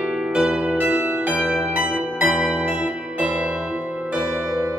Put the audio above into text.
(no speech)